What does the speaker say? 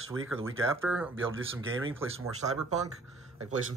Next week or the week after, I'll be able to do some gaming, play some more Cyberpunk. I can play some